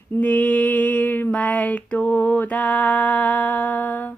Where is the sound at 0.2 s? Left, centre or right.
Centre.